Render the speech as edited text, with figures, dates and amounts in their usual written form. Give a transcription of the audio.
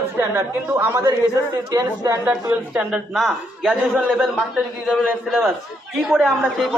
Standard, কিন্তু আমাদের SSC 10 standard, 12 standard না, graduation level, master degree লেভেলের সিলেবাস। কি করে আমরা সেই